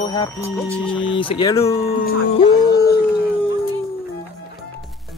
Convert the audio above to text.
Happy 食嘢咯！